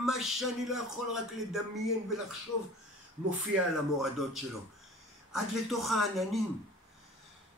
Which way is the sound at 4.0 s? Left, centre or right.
Centre.